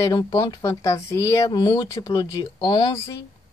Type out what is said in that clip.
Um ponto fantasia múltiplo de 11.